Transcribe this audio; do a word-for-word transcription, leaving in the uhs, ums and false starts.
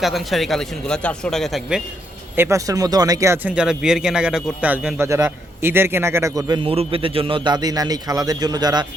কাতান শাড়ি কালেকশনগুলো চারশো টাকায় থাকবে। এই পাঁচটার মধ্যে অনেকে আছেন যারা বিয়ের কেনাকাটা করতে আসবেন বা যারা ঈদের কেনাকাটা করবেন, মুরব্বীদের জন্য, দাদি নানি খালাদের জন্য যারা।